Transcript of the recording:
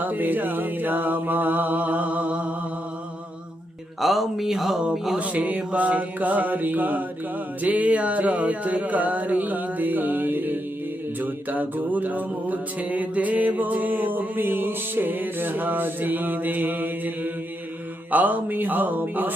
দিন আমার। আমি হব সেবাকারী জিয়ারতকারীদের, জুতাগুলো মুছে দেব বিশ্বের হাজিদের। আমি হব।